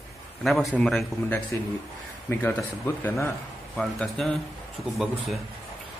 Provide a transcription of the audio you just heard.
Kenapa saya merekomendasi bengkel tersebut? Karena kualitasnya cukup bagus ya.